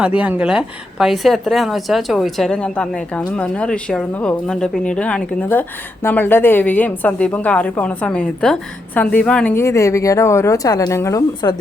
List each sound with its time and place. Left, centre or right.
0.0 s speech: right
0.4 s a woman's voice: centre
2.5 s a woman's voice: left
5.5 s a woman's voice: left; by 8.5 s centre
9.0 s a woman's voice: left
9.6 s speech: left